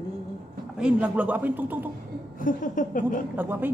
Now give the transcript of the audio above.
Apa ini lagu-lagu apa ini? Tunggu, tunggu, tunggu. Tunggu, tunggu, lagu apa ini?